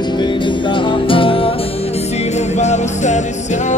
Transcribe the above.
Sino ba?